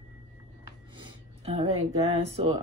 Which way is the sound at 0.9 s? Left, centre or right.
Right.